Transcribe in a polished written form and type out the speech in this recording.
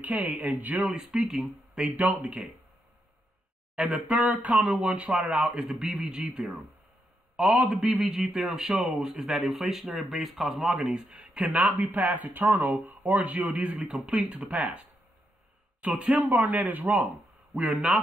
Decay, and generally speaking, they don't decay. And the third common one trotted out is the BVG theorem. All the BVG theorem shows is that inflationary-based cosmogonies cannot be past eternal or geodesically complete to the past. So Tim Barnett is wrong. We are not